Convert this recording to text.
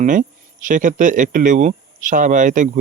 নেই, সেক্ষেত্রে একটি লেবু সারা বাড়িতে ঘুরে।